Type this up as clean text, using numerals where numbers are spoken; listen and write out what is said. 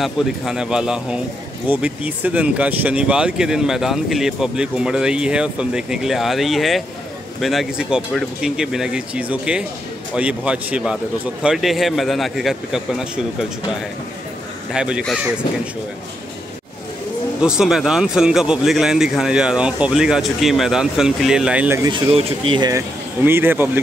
आपको दिखाने वाला हूँ, वो भी तीसरे दिन का शनिवार के दिन मैदान के लिए पब्लिक उमड़ रही है और फिल्म देखने के लिए आ रही है बिना किसी कॉर्पोरेट बुकिंग के, बिना किसी चीज़ों के, और ये बहुत अच्छी बात है दोस्तों। थर्ड डे है, मैदान आखिरकार पिकअप करना शुरू कर चुका है। 2:30 बजे का शो है, सेकेंड शो है। दोस्तों मैदान फिल्म का पब्लिक लाइन दिखाने जा रहा हूँ। पब्लिक आ चुकी है मैदान फिल्म के लिए, लाइन लगनी शुरू हो चुकी है। उम्मीद है पब्लिक।